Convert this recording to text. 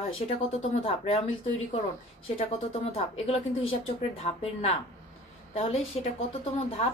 হয় সেটা কততম ধাপ, রেওয়ামিল তৈরিকরণ সেটা কততম ধাপ, এগুলো কিন্তু হিসাব চক্রের ধাপের নাম। তাহলে সেটা কততম ধাপ।